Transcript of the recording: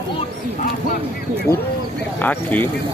Aqui.